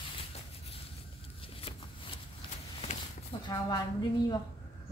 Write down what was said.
มะขามหวานบ่ได้มีบ่?